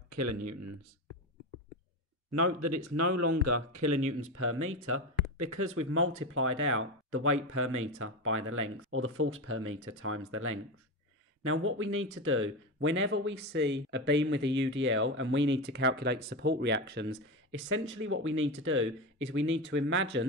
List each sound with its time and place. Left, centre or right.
0.1 s speech: right
2.3 s speech: right